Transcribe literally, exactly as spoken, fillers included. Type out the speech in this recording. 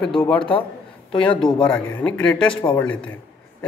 पे दो बार था तो यहाँ दो बार आ गया, यानी ग्रेटेस्ट पावर लेते हैं।